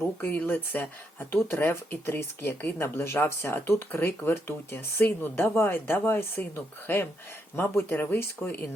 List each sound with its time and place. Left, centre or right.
0.2 s speech: left